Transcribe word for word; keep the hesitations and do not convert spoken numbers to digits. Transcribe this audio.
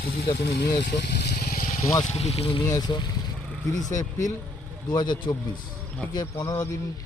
স্কুটিটা তুমি নিয়ে এসো, তোমার স্কুটি তুমি নিয়ে এসো। তিরিশে এপ্রিল দু হাজার চব্বিশ থেকে পনেরো দিন।